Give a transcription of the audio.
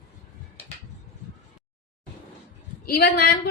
ಇವಾಗ ನಾನು.